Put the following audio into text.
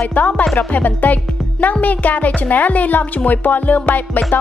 បៃតងបែបប្រផេះបន្តិច និងមានការរចនាលាយឡំជាមួយពណ៌លឿងបែបបៃតង។